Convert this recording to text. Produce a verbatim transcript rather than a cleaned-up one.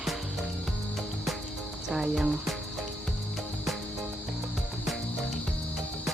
Sayang.